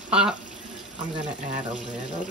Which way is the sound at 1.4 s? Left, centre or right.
Right.